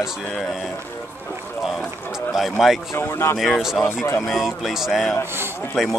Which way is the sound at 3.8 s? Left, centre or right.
Left.